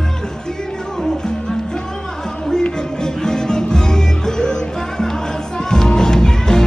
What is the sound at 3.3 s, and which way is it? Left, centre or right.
Music, left.